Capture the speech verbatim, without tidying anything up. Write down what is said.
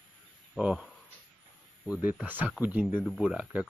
Ó, o dedo tá sacudindo dentro do buraco.